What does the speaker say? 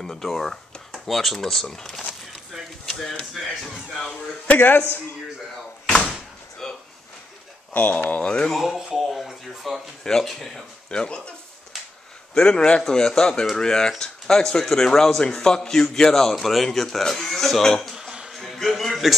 In the door. Watch and listen. Hey guys! What's up? Oh, go home with your fucking cam. Yep. What the They didn't react the way I thought they would react. I expected a rousing fuck you, get out, but I didn't get that. So. Good mood.